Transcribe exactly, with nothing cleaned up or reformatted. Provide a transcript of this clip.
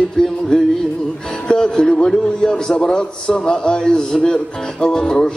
Пингвин. Как люблю я взобраться на айсберг в окружении.